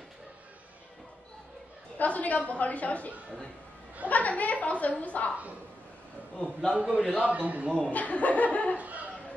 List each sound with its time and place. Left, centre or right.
2.0 s a woman's voice: left
4.1 s a woman's voice: left
6.7 s a man's voice: centre
7.9 s a woman's voice: left
8.7 s a sound: right